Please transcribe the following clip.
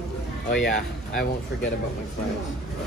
Oh yeah, I won't forget about my fries.